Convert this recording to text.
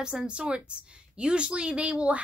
Of some sorts. Usually they will